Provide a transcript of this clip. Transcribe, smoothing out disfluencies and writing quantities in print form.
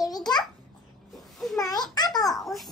Here we go. My apples.